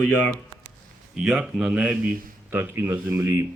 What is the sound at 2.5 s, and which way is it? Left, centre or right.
Speech, right.